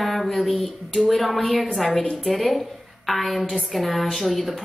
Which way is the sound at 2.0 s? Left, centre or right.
Left.